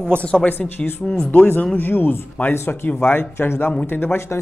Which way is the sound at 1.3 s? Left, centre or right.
Left.